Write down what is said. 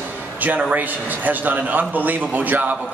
Generations, has done an unbelievable job of